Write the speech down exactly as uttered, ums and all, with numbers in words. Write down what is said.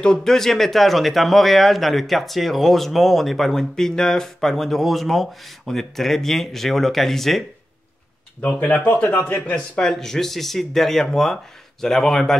Au deuxième étage, on est à Montréal, dans le quartier Rosemont. On n'est pas loin de P neuf, pas loin de Rosemont. On est très bien géolocalisé. Donc, la porte d'entrée principale, juste ici, derrière moi. Vous allez avoir un balcon.